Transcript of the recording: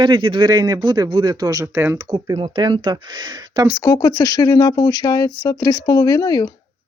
Спереді дверей не буде, буде теж тент. Купимо тента. Там скільки це ширина виходить? 3,5?